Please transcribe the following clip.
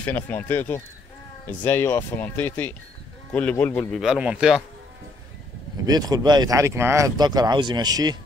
هنا في منطقته، إزاي يقف في منطقتي. كل بلبل بيبقى له منطقة، بيدخل بقى يتعارك معاه، الذكر عاوز يمشيه.